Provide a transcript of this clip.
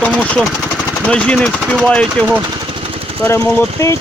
Тому що ножі не вспівають його перемолотити.